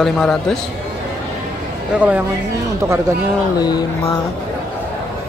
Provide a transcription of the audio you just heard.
500. Oke, kalau yang ini untuk harganya 5.